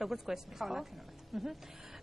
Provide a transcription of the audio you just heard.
როგორც გვესმის, ხო? ლათინურად.